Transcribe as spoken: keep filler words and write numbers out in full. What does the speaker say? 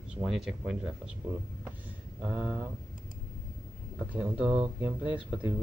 Semuanya checkpoint di level sepuluh. Uh, Oke, untuk gameplay seperti.